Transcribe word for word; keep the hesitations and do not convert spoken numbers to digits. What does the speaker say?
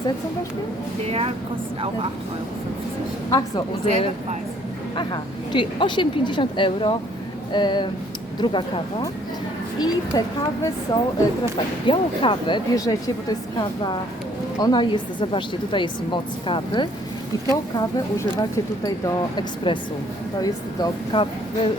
Zum Beispiel? Der kostet auch acht Euro fünfzig. Ach so, und Selber Preis. Aha, czyli osiem pięćdziesiąt euro e, druga kawa. I te kawy są, e, teraz tak, białą kawę bierzecie, bo to jest kawa, ona jest, zobaczcie, tutaj jest moc kawy i tą kawę używacie tutaj do ekspresu. To jest do kawy.